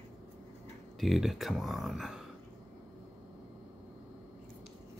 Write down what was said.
Dude, come on.